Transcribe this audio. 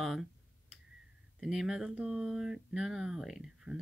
The name of the Lord. No, wait. From